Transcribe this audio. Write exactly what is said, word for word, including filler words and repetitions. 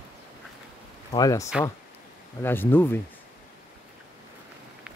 Olha só, olha as nuvens.